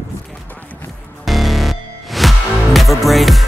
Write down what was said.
Never break,